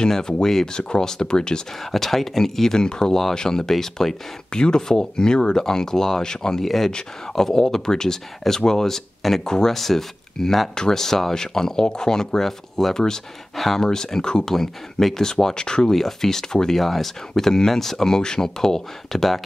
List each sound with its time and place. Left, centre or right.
0.0 s speech: centre
1.9 s speech: centre
4.5 s speech: left
6.6 s speech: centre
13.6 s speech: centre
13.8 s speech: centre
15.9 s speech: centre